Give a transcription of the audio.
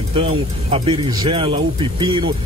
Pimentão, a berinjela, o pepino.